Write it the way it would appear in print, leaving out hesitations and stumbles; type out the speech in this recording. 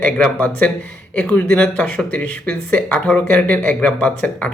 1 গ্রাম পাচ্ছেন 21 দিনার 430 ফিলসে, 18 ক্যারেটের 1 গ্রাম পাচ্ছেন।